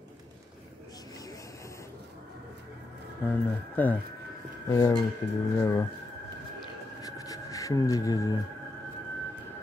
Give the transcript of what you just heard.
Ana, he. Bayağı bir kedi, bravo. Çıkı çıkı şimdi geliyor.